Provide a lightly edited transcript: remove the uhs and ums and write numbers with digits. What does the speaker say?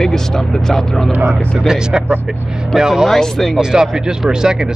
Biggest stump that's out there on the market today. Is that right? But now, the nice thing I'll stop you just for a second to